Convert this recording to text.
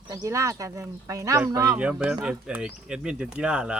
จันจิราก็จะไปนำเนาะ เดี๋ยวไปเอ็ดมินจันจิราล่ะ.